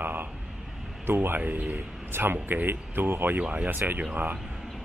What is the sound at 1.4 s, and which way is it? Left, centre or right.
Speech, right.